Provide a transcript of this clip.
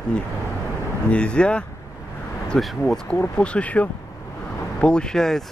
Нельзя. То есть вот корпус еще получается.